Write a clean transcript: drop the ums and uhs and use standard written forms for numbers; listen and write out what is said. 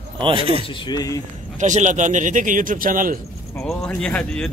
ཨོ། ཡག་པོ་ཞིག་ཞུ་ཡས་ཡིན། བཀྲ་ཤིས་ལགས་དང་ནི་རི་ཏིག་གི་ཡུ་ཊུབ་ཆེ་ནལ། ཨོ་ཉེ་ཧ་ཡུ་